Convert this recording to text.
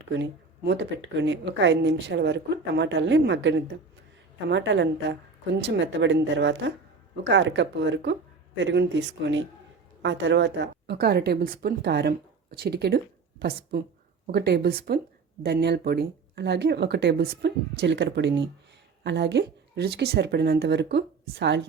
పెట్టుకొని మూత పెట్టుకొని ఒక 5 నిమిషాల వరకు టమాటాలని మగ్గనిద్దాం. టమాటాలంతా కొంచెం మెత్తబడిన తర్వాత ఒక అరకప్పు వరకు పెరుగుని తీసుకొని ఆ తర్వాత ఒక అర టేబుల్ స్పూన్ కారం, చిటికెడు పసుపు, 1 టేబుల్ స్పూన్ ధనియాల పొడి, అలాగే 1 టేబుల్ స్పూన్ జీలకర్ర పొడిని, అలాగే రుచికి సరిపడినంత వరకు సాల్ట్.